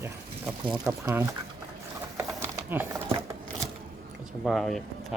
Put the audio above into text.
กลับหัวกลับหาง ก็จะว่าเอาอีก